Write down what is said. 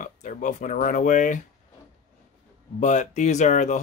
They're both going to run away. But these are the